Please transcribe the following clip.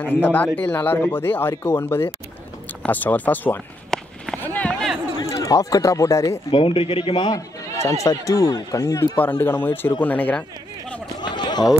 இந்த பேட்டில் நல்லா இருக்க போது 6க்கு 9. First over first one off கட்டரா போட்டார். பவுண்டரி கிடைக்குமா? Chance for 2. கண்டிப்பாக ரெண்டுக்கான முயற்சி இருக்கும்னு நினைக்கிறேன்.